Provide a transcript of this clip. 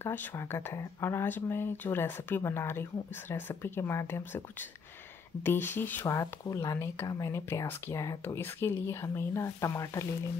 का स्वागत है। और आज मैं जो रेसिपी बना रही हूँ, इस रेसिपी के माध्यम से कुछ देसी स्वाद को लाने का मैंने प्रयास किया है। तो इसके लिए हमें ना टमाटर ले लेना।